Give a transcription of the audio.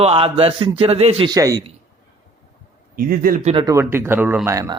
ఆ దర్శించినదే శిష్య. ఇది తెలిపినటువంటి ఘనులు నాయన.